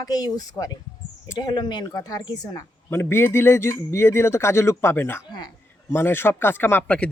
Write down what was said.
আমাকে ইউজ করে, এটা হলো মেন কথা, আর কিছু না। মানে বিয়ে দিলে তো কাজের লোক পাবে না। হ্যাঁ। মানে সব কাজ কাম আপনাকে।